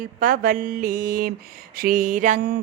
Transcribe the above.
कल्पवल्लीं श्रीरङ्ग।